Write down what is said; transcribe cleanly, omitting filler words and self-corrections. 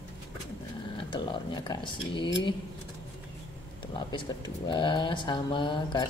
Nah, telurnya kasih. Untuk lapis kedua sama.